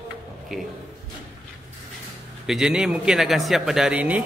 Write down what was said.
Okey. Kerja ni mungkin akan siap pada hari ini.